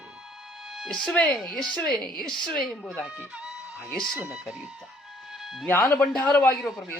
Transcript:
ಯೇಸುವೇ, ಯೇಸುವೇ, ಯೇಸುವೇ ಎಂಬುದಾಗಿ ಆ ಯೇಸುವನ್ನು ಕರೆಯುತ್ತಾ, ಜ್ಞಾನ ಭಂಡಾರವಾಗಿರುವ ಪ್ರಭು.